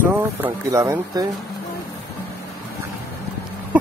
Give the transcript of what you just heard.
Tranquilamente.